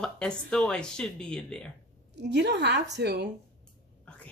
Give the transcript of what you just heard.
Estoy should be in there. You don't have to. Okay.